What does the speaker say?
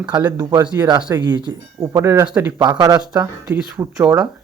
খালের দুপাশ দিয়ে রাস্তা গিয়েছে। ওপারের রাস্তাটি পাকা রাস্তা, 30 ফুট চওড়া।